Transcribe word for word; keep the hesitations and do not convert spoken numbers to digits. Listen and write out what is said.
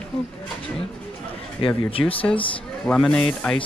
Okay. You have your juices, lemonade, ice.